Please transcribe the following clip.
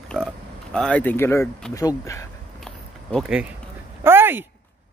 Ay, thank you Lord. Busog. Okay. Ay!